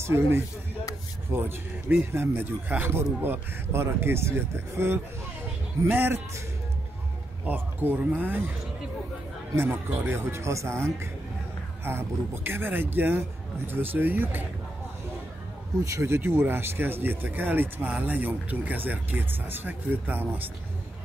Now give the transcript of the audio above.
Készülni, hogy mi nem megyünk háborúba, arra készüljetek föl, mert a kormány nem akarja, hogy hazánk háborúba keveredjen, üdvözöljük. Úgyhogy a gyúrást kezdjétek el, itt már lenyomtunk 1200 fekvőtámaszt.